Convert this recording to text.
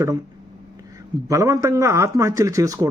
బలవంతంగా ఆత్మహత్యలు చేసుకోవడం.